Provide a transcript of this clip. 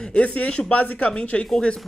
Esse eixo basicamente aí corresponde